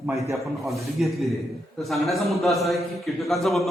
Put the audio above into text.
माहिती आपण ऑलरेडी घेतलेली आहे. तर सांगण्याचा मुद्दा असा आहे की कीटकांचा बंदोबस्त.